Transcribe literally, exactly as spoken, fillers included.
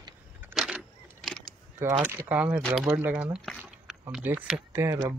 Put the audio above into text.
तो आज का काम है रबड़ लगाना। आप देख सकते हैं रबड़।